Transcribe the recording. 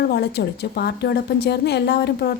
വളച്ചൊടിച്ചു. പാർട്ടിയോടൊപ്പം ചേർന്ന് എല്ലാവരും.